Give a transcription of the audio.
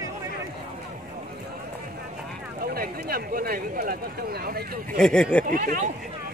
Ông này cứ nhầm con này với con là con trâu ngáo đánh trâu thường.